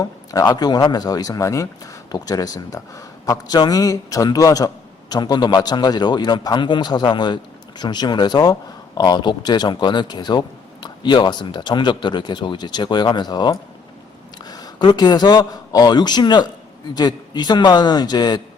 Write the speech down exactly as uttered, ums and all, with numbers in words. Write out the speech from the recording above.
악용을 하면서 이승만이 독재를 했습니다. 박정희, 전두환 정- 정권도 마찬가지로 이런 반공 사상을 중심으로 해서 어, 독재 정권을 계속 이어갔습니다. 정적들을 계속 이제 제거해가면서 그렇게 해서 어, 육십 년 이제 이승만은 이제.